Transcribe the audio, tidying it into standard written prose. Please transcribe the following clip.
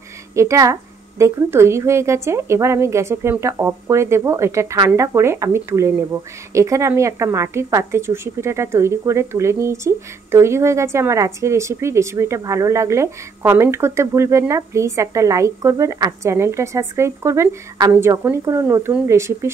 এটা দেখুন তৈরি হয়ে গেছে। এবার আমি গ্যাসের ফ্লেমটা অফ করে দেব। এটা ঠান্ডা করে আমি তুলে নেব। এখানে আমি একটা মাটির পাত্রে চুষি পিঠাটা তৈরি করে তুলে নিয়েছি। তৈরি হয়ে গেছে আমার আজকের রেসিপি। রেসিপিটা ভালো লাগলে কমেন্ট করতে ভুলবেন না। প্লিজ একটা লাইক করবেন আর চ্যানেলটা সাবস্ক্রাইব করবেন। আমি যখনই কোনো নতুন রেসিপি